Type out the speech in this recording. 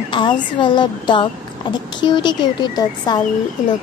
As well a duck, and the cutie cutie ducks are look.